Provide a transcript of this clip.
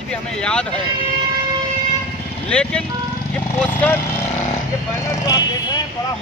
भी हमें याद है। लेकिन ये पोस्टर, ये बैनर जो आप देख रहे हैं, बड़ा।